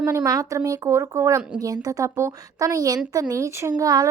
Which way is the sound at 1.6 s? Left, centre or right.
Right.